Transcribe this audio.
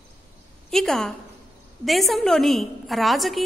ఇక దేశంలోని రాజకీయ